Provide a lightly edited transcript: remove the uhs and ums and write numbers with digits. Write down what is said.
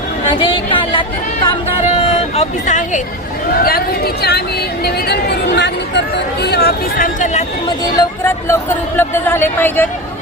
जे का लातूर कामगार ऑफिस आहेत, या गोष्टीची आम्ही निवेदन करून मागणी करतो की ऑफिस आमच्या लातूरमध्ये लवकरात लवकर उपलब्ध झाले पाहिजेत.